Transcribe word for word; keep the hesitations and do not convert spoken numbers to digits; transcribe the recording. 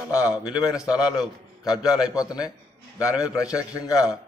చాలా విలువైన స్థలాలు కబ్జాలు అయిపోతున్నాయి. దాని మీద ప్రత్యక్షంగా.